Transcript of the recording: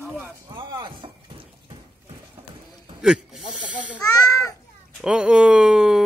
Awas, awas. Oh.